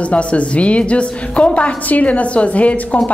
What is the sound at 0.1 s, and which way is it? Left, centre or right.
A woman's voice, left.